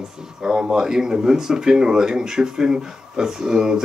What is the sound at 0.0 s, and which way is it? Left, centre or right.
Speech, centre.